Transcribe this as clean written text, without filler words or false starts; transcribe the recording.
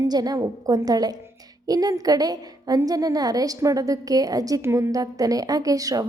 ಅಂಜನಾ ಒಪ್ಕೊತಾಳೆ. ಇನ್ನೊಂದು ಕಡೆ ಅಂಜನನ ಅರೆಸ್ಟ್ ಮಾಡೋದಕ್ಕೆ ಅಜಿತ್ ಮುಂದಾಗ್ತಾನೆ. ಹಾಗೆ.